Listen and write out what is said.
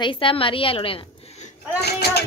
Ahí está María Lorena. Hola amigos.